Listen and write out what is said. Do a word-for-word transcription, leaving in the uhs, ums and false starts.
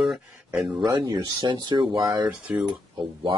And run your sensor wire through a wire.